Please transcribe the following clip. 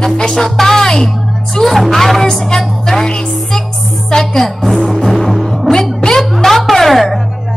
Official time, 2 hours and 36 seconds. With bib number